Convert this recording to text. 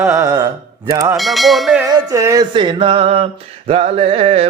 జ్ఞానమునే చేసిన రాలే.